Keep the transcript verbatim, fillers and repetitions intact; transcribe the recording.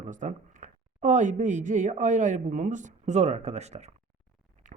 A'yı, B'yi, C'yi ayrı ayrı bulmamız zor arkadaşlar.